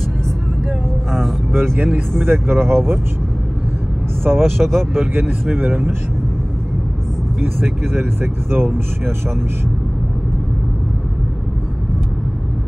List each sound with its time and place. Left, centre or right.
1.5 s vehicle: right
2.2 s speech: right
4.4 s speech: centre
7.8 s speech: right